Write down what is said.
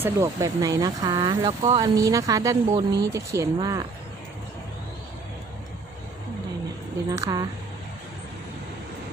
สะดวกแบบไหนนะคะ แล้วก็อันนี้นะคะ ด้านบนนี้จะเขียนว่า อะไรเนี่ยเดี๋ยวนะคะ